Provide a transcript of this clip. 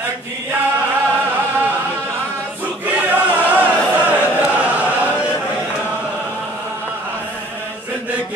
اکھیاں سکیاں۔